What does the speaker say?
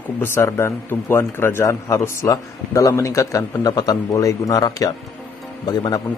Besar dan tumpuan kerajaan haruslah dalam meningkatkan pendapatan boleh guna rakyat. Bagaimanapun.